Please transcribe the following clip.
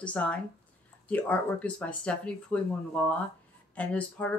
Design. The artwork is by Stephanie Pui-Mun Law and is part of